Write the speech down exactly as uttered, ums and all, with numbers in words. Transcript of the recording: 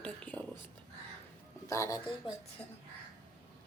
এটা কি অবস্থা, দাঁড়াতেই পারছে না।